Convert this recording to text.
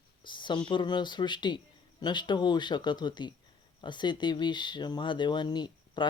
संपूर्ण सृष्टी नष्ट होऊ शकत होती. असे ते विष महादेवांनी.